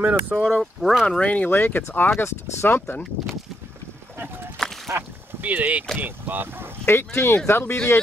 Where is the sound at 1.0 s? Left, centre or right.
Centre; by 3.0 s left.